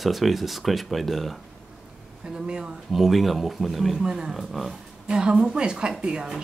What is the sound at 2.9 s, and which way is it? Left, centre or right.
Speech, centre.